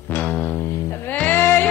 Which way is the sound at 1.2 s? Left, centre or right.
Left.